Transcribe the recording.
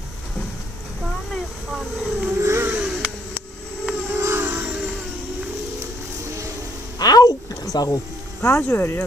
გამიყვანე. აუ! საღოლ. გააძვერი რა.